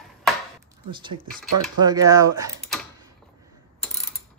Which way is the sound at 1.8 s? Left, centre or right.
Centre.